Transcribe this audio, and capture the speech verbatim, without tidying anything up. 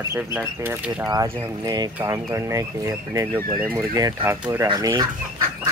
पिलाते हैं। फिर आज हमने एक काम करना है कि अपने जो बड़े मुर्गे हैं ठाकुर रानी।